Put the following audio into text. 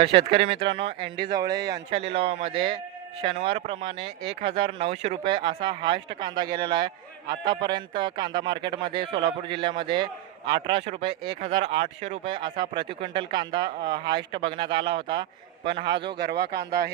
शेतकरी मित्रांनो, ND Jawale यांच्या लिलावामध्ये शनिवारप्रमाणे 1900 रुपये असा हायस्ट कांदा गेलेला आहे. आतापर्यंत कांदा मार्केटमध्ये सोलापूर जिल्ह्यामध्ये 1800 रुपये, 1800 रुपये असा प्रति क्विंटल कांदा हायस्ट बघण्यात आला होता. पण हा जो गरवा कांदा आहे.